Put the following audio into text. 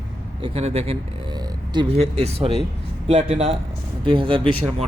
এখানে দেখেন TV, sorry, Platina 2020-এর।